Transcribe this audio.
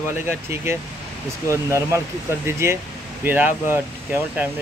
वाले का ठीक है, इसको नॉर्मल कर दीजिए। फिर आप केवल टाइम।